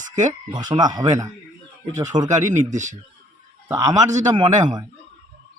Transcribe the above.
আজকে ঘোষণা হবে না, এটা সরকারি নির্দেশে। তো আমার যেটা মনে হয়।